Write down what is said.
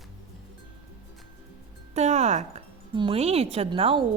Так, миють одна.